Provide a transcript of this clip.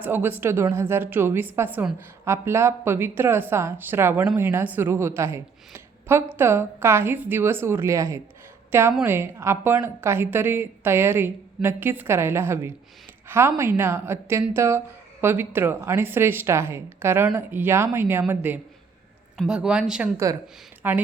August 2024पासून आपला पवित्र असा श्रावण महिना सुरू होत आहे. फक्त काहीच दिवस उरले आहेत, त्यामुळे आपण काहीतरी तयारी नक्कीच करायला हवी. हा महिना अत्यंत पवित्र आणि श्रेष्ठ आहे, कारण या महिन्यामध्ये भगवान शंकर आणि